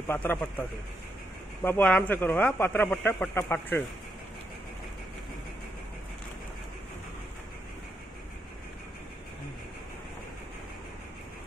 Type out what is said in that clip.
પાતરા પટ્ટા છે બાપુ, આરામ સે કરો. હા, પાતરા પટ્ટા, પટ્ટા ફાટશે.